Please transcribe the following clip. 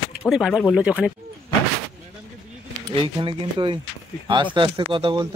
ওদের বারবার বললো যে ওখানে এইখানে কিন্তু ওই আস্তে আস্তে কথা বলতে।